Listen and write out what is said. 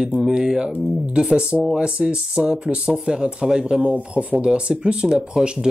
Mais de façon assez simple, sans faire un travail vraiment en profondeur. C'est plus une approche de